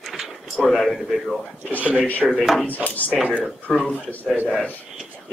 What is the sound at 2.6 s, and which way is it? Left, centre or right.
Speech, left.